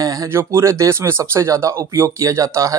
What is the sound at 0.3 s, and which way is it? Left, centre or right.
Speech, right.